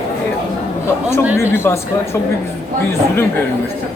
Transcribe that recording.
Çok büyük bir baskılar, çok büyük bir zulüm görülmüştür.